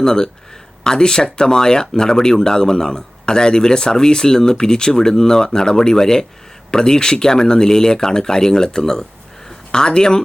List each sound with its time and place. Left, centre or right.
0.0 s speech: centre